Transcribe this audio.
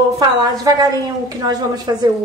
Vou falar devagarinho o que nós vamos fazer.